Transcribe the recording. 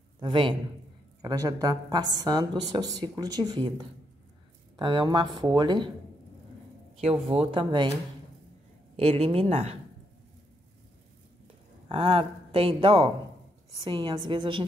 Tá vendo? Ela já tá passando o seu ciclo de vida. Então, é uma folha que eu vou também eliminar. Ah, tem dó? Sim, às vezes a gente